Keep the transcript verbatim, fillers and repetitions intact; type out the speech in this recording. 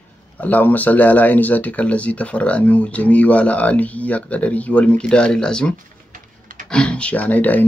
Allahumma salli ala aini zatika allazi tafarra'a minhu jami'i wa ala alihi ya qadarihi wal miqdaril azim. Shanai da.